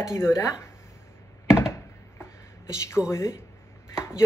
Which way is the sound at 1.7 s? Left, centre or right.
Left.